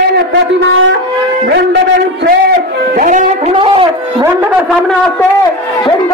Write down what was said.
প্রতিমা মণ্ডপে উঠছে, যারা এখনো মণ্ডপের সামনে আসছে।